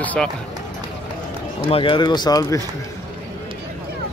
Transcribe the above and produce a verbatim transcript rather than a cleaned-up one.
Sa, ma magari lo salvi.